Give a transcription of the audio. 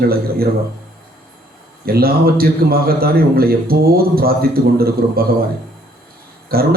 இறைவா, எல்லாவற்றிற்குமாகத்தானே உங்களை எப்போதும் பிரார்த்தித்துக் கொண்டிருக்கிறோம் பகவானே. கருணை.